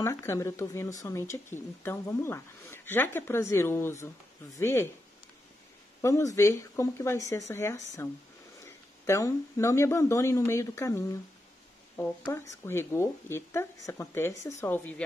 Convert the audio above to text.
Na câmera, eu tô vendo somente aqui. Então, vamos lá. Já que é prazeroso ver, vamos ver como que vai ser essa reação. Então, não me abandonem no meio do caminho. Opa, escorregou. Eita, isso acontece só ao vivo.